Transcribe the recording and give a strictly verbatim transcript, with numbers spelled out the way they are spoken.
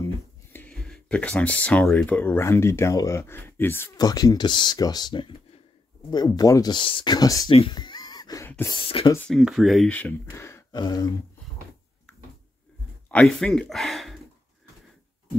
Because I'm sorry, but Randy Delta is fucking disgusting. What a disgusting, disgusting creation. Um, I think...